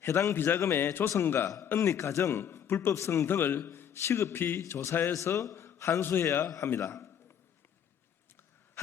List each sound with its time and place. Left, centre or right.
0.0 s a man's voice: left
0.3 s a man's voice: left
1.8 s a man's voice: left
2.9 s a man's voice: left
3.2 s a man's voice: left
5.1 s a man's voice: left
6.0 s a man's voice: left
6.2 s a man's voice: left